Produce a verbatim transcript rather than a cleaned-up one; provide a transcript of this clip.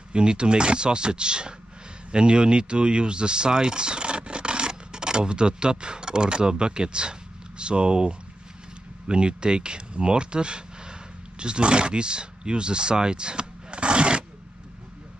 You need to make a sausage and you need to use the sides of the tub or the bucket. So when you take mortar, just do like this, use the side.